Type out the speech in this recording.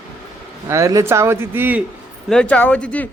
अरे लय चावती ती, लय चावती ती.